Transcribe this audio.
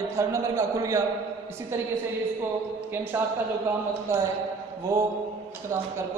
Third number का खुल गया। इसी तरीके से इसको कैमशाफ्ट का जो काम होता है वो काम कर।